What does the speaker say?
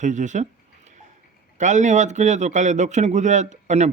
થઈ જશે. કાલની વાત કરીએ તો કાલે દક્ષિણ ગુજરાત અને